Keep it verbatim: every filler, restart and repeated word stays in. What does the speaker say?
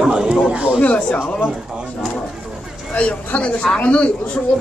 那个响了吧？响了。哎呦，他那个响能有的时候。